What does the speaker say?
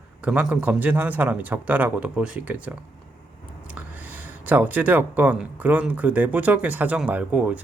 그만큼 검진하는 사람이 적다라고도 볼 수 있겠죠. 자, 어찌되었건 그런 그 내부적인 사정 말고.